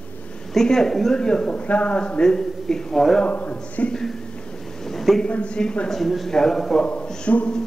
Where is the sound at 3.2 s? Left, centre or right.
Left.